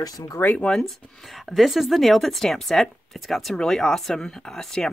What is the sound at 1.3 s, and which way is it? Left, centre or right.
A woman's voice, centre.